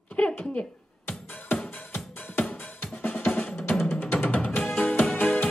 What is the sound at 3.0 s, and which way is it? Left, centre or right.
Drum, left.